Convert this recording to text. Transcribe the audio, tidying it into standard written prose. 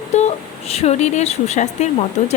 তো শরীরের সুস্বাস্থ্যের মতো।